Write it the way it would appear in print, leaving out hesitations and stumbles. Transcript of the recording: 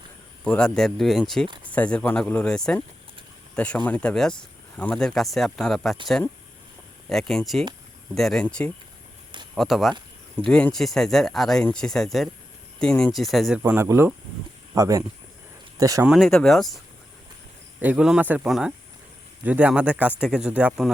পুরা 1.5-2 ইঞ্চি সাইজের পোনাগুলো রয়েছেন। তাই সম্মানিত ব্যাস, আমাদের কাছে আপনারা পাচ্ছেন 1 ইঞ্চি, 1.5 ইঞ্চি অথবা 2 ইঞ্চি সাইজের, 2.5 ইঞ্চি সাইজের, 3 ইঞ্চি সাইজের পোনাগুলো পাবেন। তো সম্মানিত ব্যাস, এগুলো মাছের পোনা যদি আমাদের কাছ থেকে যদি আপনারা